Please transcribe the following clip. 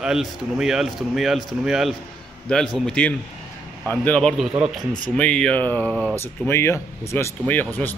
1000 800 1000 800 1000 800 1000، ده 1200. عندنا برضو هيترات 500 600 500 600 500.